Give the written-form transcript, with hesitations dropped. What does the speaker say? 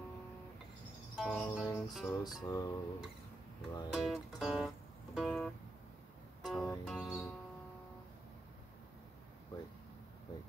Falling so slow, like tiny, wait, wait.